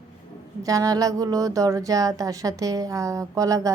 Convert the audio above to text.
জানালাগুলো, দরজা, তার সাথে কলা গাছ।